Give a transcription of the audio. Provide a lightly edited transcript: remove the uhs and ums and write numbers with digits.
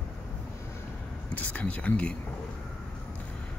Und das kann nicht angehen.